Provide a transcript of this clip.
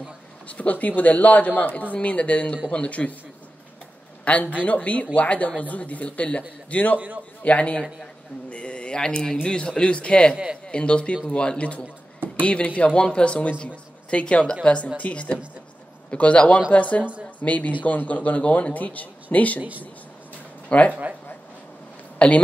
Just because people, they're large amount, it doesn't mean that they're upon the truth. And do not be وَعَدَمُ الزُّهْدِ فِي الْقِلَّةِ. Do not lose care in those people who are little. Even if you have one person with you, take care of that person, teach them. Because that one person, maybe he's going to go on and teach nations. Right?